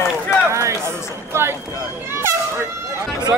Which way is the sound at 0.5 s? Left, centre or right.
Right.